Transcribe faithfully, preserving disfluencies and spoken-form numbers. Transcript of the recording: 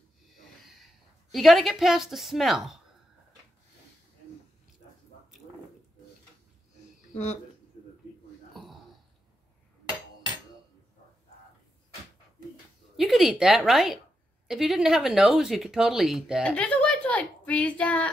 You gotta get past the smell. Mm. You could eat that, right? If you didn't have a nose, you could totally eat that. And there's a way to like freeze that.